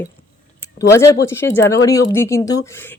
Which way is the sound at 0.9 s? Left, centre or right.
Centre.